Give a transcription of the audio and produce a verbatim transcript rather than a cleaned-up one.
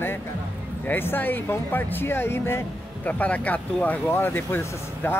Né? E é isso aí, vamos partir aí, né? Pra Paracatu agora, depois dessa cidade.